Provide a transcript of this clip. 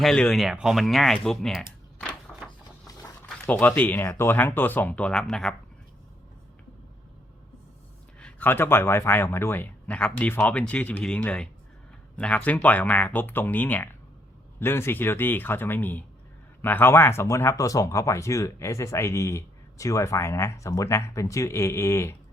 ให้เลยเนี่ย พอมันง่ายปุ๊บเนี่ย ปกติเนี่ยตัวทั้งตัวส่งตัวรับนะครับ เขาจะปล่อย Wi-Fi ออกมาด้วยนะครับ default เป็นชื่อ TP-Link เลยนะครับ ซึ่งปล่อยออกมาปุ๊บตรงนี้เนี่ย เรื่อง security เขาจะไม่มี หมายความว่าสมมติครับตัวส่งเขาปล่อยชื่อ SSID ชื่อ Wi-Fi นะ สมมุตินะ เป็นชื่อ AA